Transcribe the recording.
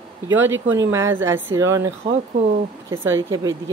یادی کنیم از اسیران خاک و کسایی که به دیگه.